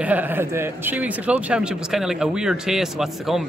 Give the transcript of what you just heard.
Yeah, the 3 weeks of club championship was kind of like a weird taste of what's to come.